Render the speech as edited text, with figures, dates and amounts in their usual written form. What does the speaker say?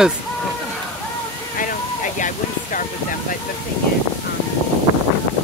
I don't, yeah, I wouldn't start with them, but the thing is,